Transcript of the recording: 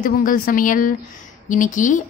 இது உங்கள் சமையல். இன்னைக்கு